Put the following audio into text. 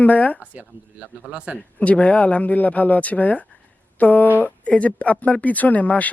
ভাইয়া? আছি আলহামদুলিল্লাহ, আপনি ভালো আছেন? জি ভাইয়া, আলহামদুলিল্লাহ ভালো আছি ভাইয়া। তো এই যে আপনার পিছনে।